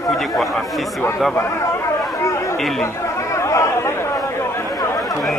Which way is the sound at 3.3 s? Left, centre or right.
Left.